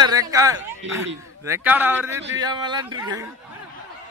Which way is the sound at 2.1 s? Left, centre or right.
Right.